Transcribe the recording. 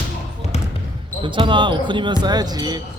괜찮아, 오픈이면 써야지.